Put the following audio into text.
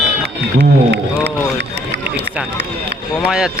গোল। গোল রিকশান কমা যাচ্ছে।